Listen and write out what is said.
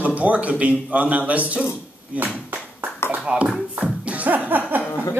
Lepore could be on that list too. You know. Of hobbies?